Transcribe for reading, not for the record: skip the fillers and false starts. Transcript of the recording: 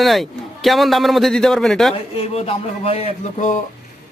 নাই। কেমন দামের মধ্যে দিতে পারবেন এটা? ভাই, এই দাম রাখো ভাই 1 লক্ষ।